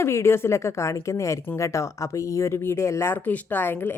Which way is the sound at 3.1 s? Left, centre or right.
Left.